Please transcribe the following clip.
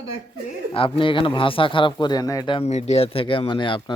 আপনি এখানে ভাষা খারাপ করেন না, এটা মিডিয়া থেকে মানে আপনার।